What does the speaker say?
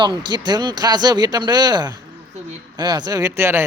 ต้องคิดถึงค่าเซอร์วิสนำเด้อ เซอร์วิส เออ เซอร์วิสเทื่อใด